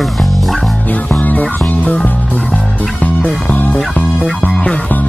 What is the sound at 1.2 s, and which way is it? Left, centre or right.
Music, left.